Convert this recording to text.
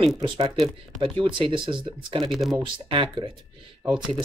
Perspective, but you would say it's going to be the most accurate. I would say.